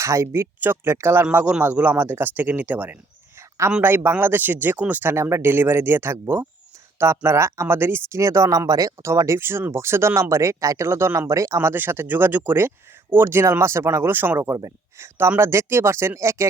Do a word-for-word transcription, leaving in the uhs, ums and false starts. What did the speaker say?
Hybrid chocolate colour মাগুর মাছগুলো আমাদের কাছ থেকে নিতে পারেন। আমরাই বাংলাদেশের যে কোনো স্থানে আমরা ডেলিভারি দিয়ে থাকবো। তো আপনারা আমাদের স্ক্রিনে দেওয়া নাম্বারে অথবা ডিসক্রিপশন বক্সে দেওয়া নাম্বারে, টাইটেলে দেওয়া নাম্বারে আমাদের সাথে যোগাযোগ করে অরিজিনাল মাছের পোনাগুলো সংগ্রহ করবেন। তো আমরা দেখতেই পারছেন এক এক।